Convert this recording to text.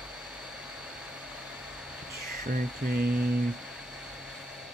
Just shrinking.